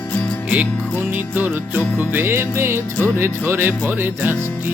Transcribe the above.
এক্ষুনি তোর চোখ বেয়ে বেয়ে ঝরে ঝরে পড়ে জাস্টিস।